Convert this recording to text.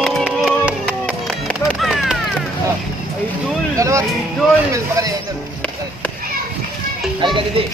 Idol! Idol! Idol! Halika didi.